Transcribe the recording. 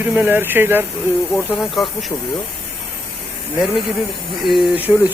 Çürümeler, şeyler ortadan kalkmış oluyor. Mermi gibi şöyle.